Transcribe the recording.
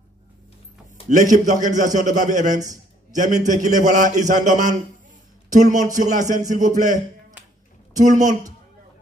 L'équipe d'organisation de Babi Events, Jaminte qui les voilà, Issa Ndoman. Tout le monde sur la scène, s'il vous plaît. Tout le monde.